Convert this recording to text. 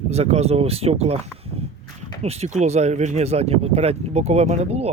Заказував стекла. Ну, стекло, вернее, заднє, бо переднє, бокове в мене було.